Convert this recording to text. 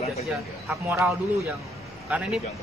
Hak moral dulu yang karena ini.